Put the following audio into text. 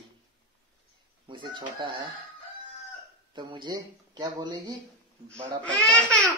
मुझसे छोटा है तो मुझे क्या बोलेगी? बड़ा पापा।